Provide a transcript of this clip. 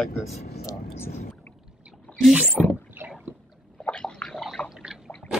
Like this. So.